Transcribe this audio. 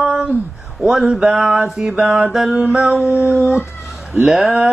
والبعث بعد الموت. لا.